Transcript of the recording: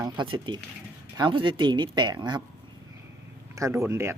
พลาสติก ถังพลาสติกนี่แตกนะครับ ถ้าโดนแดด